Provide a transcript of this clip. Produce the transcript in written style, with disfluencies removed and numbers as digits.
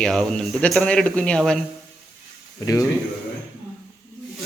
ആവുന്നുണ്ട്. ഇത് എത്ര നേരം എടുക്കും ഇനി ആവാൻ? ഒരു